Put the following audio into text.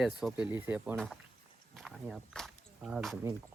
સોંપેલી છે, પણ અહીંયા આ જમીન.